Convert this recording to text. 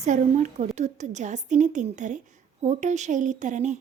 Serve ಮಾಡಿಕೊಡಿ, ತುತ್ತು ಜಾಸ್ತಿನೇ ತಿಂತಾರೆ. ಹೋಟೆಲ್ ಶೈಲಿ ಥರನೇ.